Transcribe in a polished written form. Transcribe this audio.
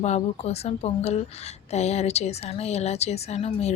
బాబు కోసం పొంగల్ తయారు చేశాను. ఎలా చేశానో మీరు.